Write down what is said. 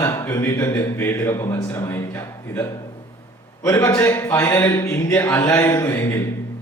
Twenty-20 world cup മത്സരമായിരിക്കാം ഇത്. ഒരുപക്ഷെ ഫൈനലിൽ ഇന്ത്യ അല്ലായിരുന്നു എങ്കിൽ.